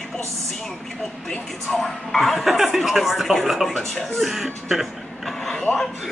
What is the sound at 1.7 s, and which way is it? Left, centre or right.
Speech, centre.